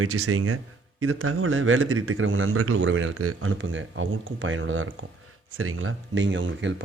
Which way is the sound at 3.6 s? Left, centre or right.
Right.